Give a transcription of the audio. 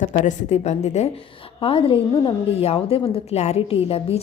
ಪರಿಸ್ಥಿತಿ ಬಂದಿದೆ. ಆದರೆ ಇನ್ನೂ ನಮಗೆ ಯಾವುದೇ ಒಂದು ಕ್ಲಾರಿಟಿ ಇಲ್ಲ.